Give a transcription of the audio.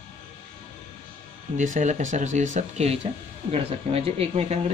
दिसायला कशासारखे दिसतात? केळीच्या घडासारखे, म्हणजे एकमेकांकडे.